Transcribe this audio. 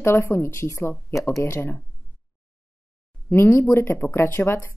Telefonní číslo je ověřeno. Nyní budete pokračovat v